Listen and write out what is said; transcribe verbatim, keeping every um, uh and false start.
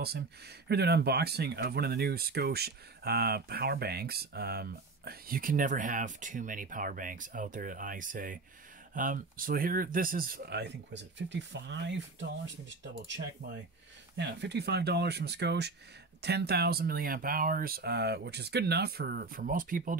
Here doing an unboxing of one of the new Scosche uh, power banks. Um, you can never have too many power banks out there, I say. Um, so here, this is, I think, was it fifty-five dollars? Let me just double check my, yeah, fifty-five dollars from Scosche, ten thousand milliamp hours, uh, which is good enough for, for most people.